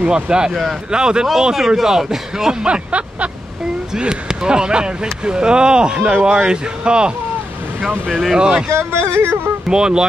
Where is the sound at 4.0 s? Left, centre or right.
Centre.